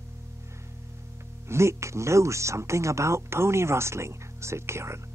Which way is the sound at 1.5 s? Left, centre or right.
Right.